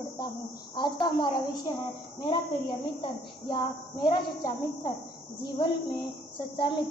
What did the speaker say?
पढ़ता हूँ। आज का हमारा विषय है मेरा प्रिय मित्र या मेरा सच्चा मित्र। जीवन में सच्चा मित्र।